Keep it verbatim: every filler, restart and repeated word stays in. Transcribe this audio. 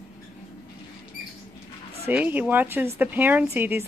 See, he watches the parents eat. He's